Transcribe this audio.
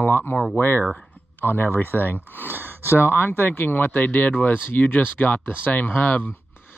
A lot more wear on everything. So I'm thinking what they did was you just got the same hub.